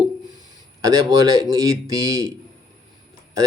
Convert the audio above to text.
അതേപോലെ ഈ തീ.